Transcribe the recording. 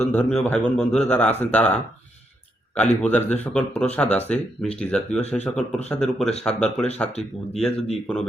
ধর্মীয় ভাই বোন বন্ধুরা যারা আছেন তারা কালী পূজার যে সকল প্রসাদ আছে মিষ্টি জাতীয়, সেই সকল প্রসাদের উপরে 7 বার করে 7টি দিয়ে যদি কোনো।